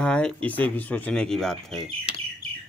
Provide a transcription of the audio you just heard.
है, इसे भी सोचने की बात है।